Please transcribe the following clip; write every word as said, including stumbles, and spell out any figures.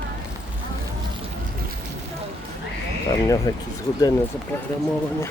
Там в нього якісь години запрограмовані.